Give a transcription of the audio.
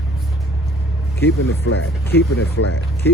Keeping it flat, keeping it flat.